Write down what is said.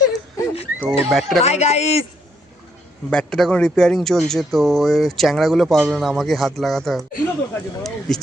তো ব্যাটটা এখন রিপেয়ারিং চলছে, তো চ্যাংড়াগুলো পারবে না, আমাকে হাত লাগাতে হবে।